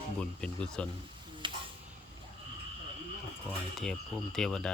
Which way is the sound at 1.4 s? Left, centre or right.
Right.